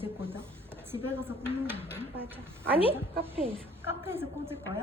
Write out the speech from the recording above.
꽂아? 집에 가서 꽂는 거 아니야? 맞아. 아니, 카페에서. 카페에서 꽂을 거야?